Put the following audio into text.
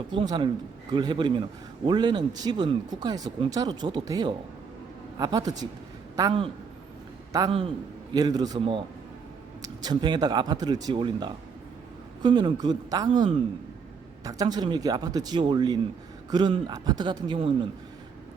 부동산을 그걸 해버리면 원래는 집은 국가에서 공짜로 줘도 돼요. 아파트 집, 땅 예를 들어서 뭐 1,000평에다가 아파트를 지어 올린다. 그러면은 그 땅은 닭장처럼 이렇게 아파트 지어 올린 그런 아파트 같은 경우는.